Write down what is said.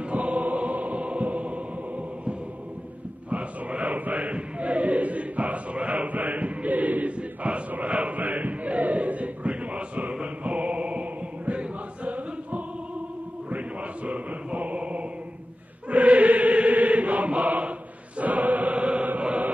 Home. Pass over hell flame, easy. Pass over hell flame, easy. Pass over hell flame, easy. Bring my servant home. Bring my servant home. Bring my servant home. Bring my servant.